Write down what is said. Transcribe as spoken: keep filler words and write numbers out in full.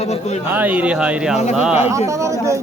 High রে high রে আল্লাহ।